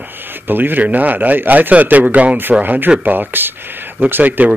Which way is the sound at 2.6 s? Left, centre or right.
Right.